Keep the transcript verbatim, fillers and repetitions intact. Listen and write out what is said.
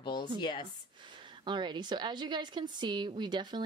Yes. Alrighty, so as you guys can see, we definitely